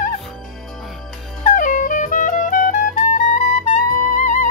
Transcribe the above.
(no speech)